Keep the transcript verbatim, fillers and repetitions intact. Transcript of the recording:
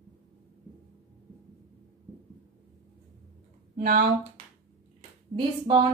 Now this bond